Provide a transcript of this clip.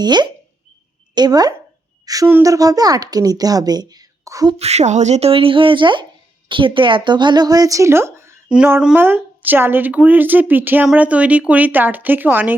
দিয়ে এবার সুন্দরভাবে আটকে নিতে হবে। খুব সহজে তৈরি হয়ে যায়। খেতে এত ভালো হয়েছিল, নর্মাল চালের গুঁড়ির যে পিঠে আমরা তৈরি করি তার থেকে অনেক।